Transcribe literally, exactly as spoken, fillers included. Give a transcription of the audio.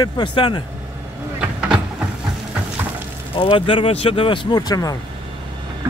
Pa stane. Ova drva će da vas muče malo.